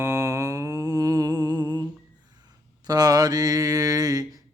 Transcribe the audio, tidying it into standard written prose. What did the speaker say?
তারি।